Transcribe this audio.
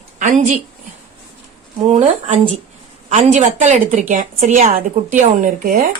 5 3 5 5 வத்தல் எடுத்திருக்கேன். சரியா? அது குட்டியா ஒண்ணு இருக்கு.